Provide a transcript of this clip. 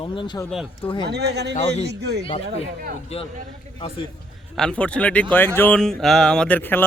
রমজান সর্দার, unfortunately কয়েকজন আমাদের খেলা।